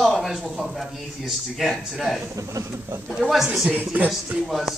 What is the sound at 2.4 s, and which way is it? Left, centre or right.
Speech, right.